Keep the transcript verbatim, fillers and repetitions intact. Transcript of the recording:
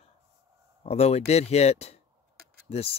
Although it did hit this.